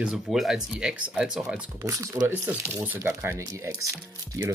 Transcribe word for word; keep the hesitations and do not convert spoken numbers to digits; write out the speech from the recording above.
Hier sowohl als E X als auch als großes. Oder ist das große gar keine E X? Die